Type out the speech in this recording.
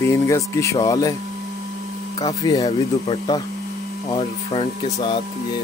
3 गज की शॉल है, काफ़ी हैवी दुपट्टा और फ्रंट के साथ ये।